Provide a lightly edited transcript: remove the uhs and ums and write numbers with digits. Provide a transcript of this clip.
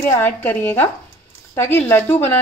Add करिएगा ताकि लड्डू बनाने।